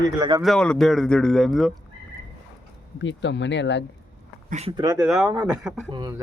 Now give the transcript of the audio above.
બીક લાગે આમ જો, ઓલું દેડું દેડું જાય એમ જો. બીક તો મને લાગે. રાતે જવામાં ને. હું.